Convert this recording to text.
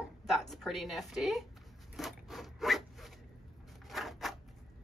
That's pretty nifty.